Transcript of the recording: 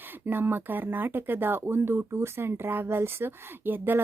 ನಮ್ಮ ಕರ್ನಾಟಕದ ಒಂದು tours and travels ಎದ್ದಲ.